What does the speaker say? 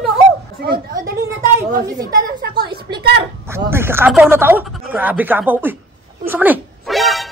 Oo. Sige. O, dali na tayo. Pamisita na sa ko, explicar. Patay kakabaw na tao. Grabe kabaw. Uy, unsa man ni?